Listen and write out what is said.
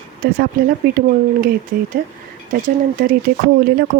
तसं आपल्याला पीठ मळून घ्यायचं इथे. त्याच्यानंतर इथे खोवलेलं.